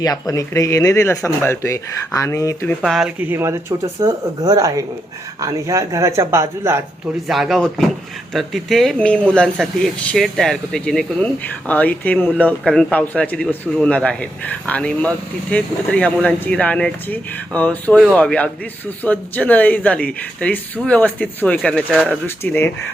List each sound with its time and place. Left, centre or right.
0.0 s speech: left
2.8 s speech: centre
3.2 s speech: right
4.4 s a woman's voice: right
7.3 s speech: centre
9.0 s speech: centre
10.2 s a man's voice: centre
22.0 s a man's voice: left